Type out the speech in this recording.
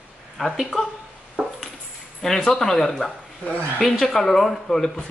¿Ático? En el sótano de arriba. Pinche calorón, pero le puse.